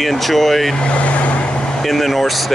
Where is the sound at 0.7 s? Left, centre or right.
Left.